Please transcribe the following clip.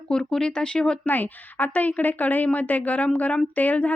कुरकुरीत अशी होत नाही. आता इकडे कढईमध्ये गरम गरम तेल झालं.